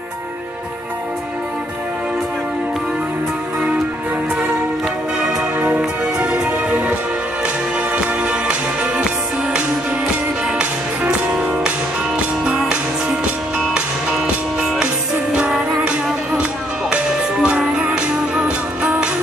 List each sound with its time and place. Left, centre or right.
5.6 s music: right
6.1 s music: centre
10.6 s music: centre
14.2 s music: centre